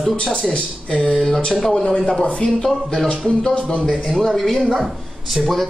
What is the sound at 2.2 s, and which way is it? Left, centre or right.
Speech, centre.